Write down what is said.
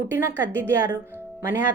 ಸ್ಕೂಟಿನ ಕದ್ದಿದ್ಯಾರು? ಮನೆ.